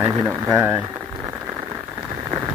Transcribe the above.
ພີ່ນ້ອງ ໄປ.